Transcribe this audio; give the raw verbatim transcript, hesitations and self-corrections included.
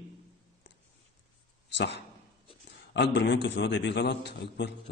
صح. أكبر ما يمكن في الوضع B غلط، أكبر.